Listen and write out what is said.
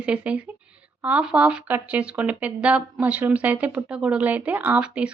తీసేసేసి half half cut చేసుకోండి. పెద్ద mushrooms అయితే, పుట్టగొడుగులు అయితే హాఫ్.